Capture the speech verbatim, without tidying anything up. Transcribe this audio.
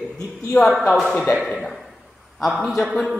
দ্বিতীয় আর কাউকে দেখে না। আপনি যখন